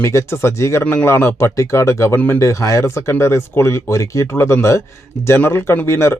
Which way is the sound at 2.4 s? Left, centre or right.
Left.